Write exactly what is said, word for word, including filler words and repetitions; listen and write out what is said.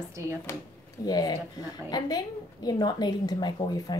I think. Yeah. Definitely. And then you're not needing to make all your phone